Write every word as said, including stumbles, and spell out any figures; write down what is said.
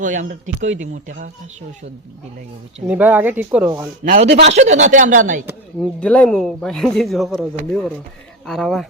ওই আমরা ঠিক করে দিমু, টাকা পাঁচশো দিলাই, বুঝছো? নি ভাই, আগে ঠিক করো ওখান। না, ওদের পাঁচশো দেন না, আমরা নাই। দিলাই মু ভাই, দি জো করো, জলদি করো আর আমার।